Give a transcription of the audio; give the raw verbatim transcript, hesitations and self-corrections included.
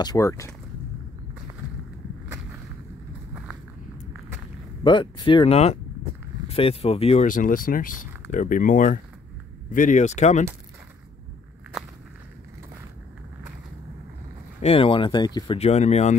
Worked. But fear not, faithful viewers and listeners, there will be more videos coming. And I want to thank you for joining me on